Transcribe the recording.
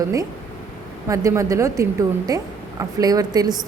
మధ్య మధ్యలో తింటూ ఉంటే ఆ ఫ్లేవర్ తెలుస్తుంది.